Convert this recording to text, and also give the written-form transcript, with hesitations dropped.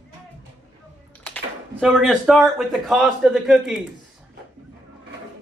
So we're going to start with the cost of the cookies.